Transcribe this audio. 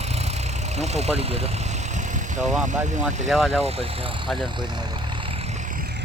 નોખો પડી ગયો. તો બાજુમાંથી લેવા જવો પડશે સાધન કોઈને હોય.